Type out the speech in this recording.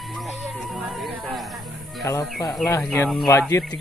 Kalapa lah nyen wajit.